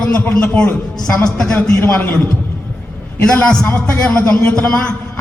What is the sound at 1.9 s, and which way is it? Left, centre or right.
Speech, left.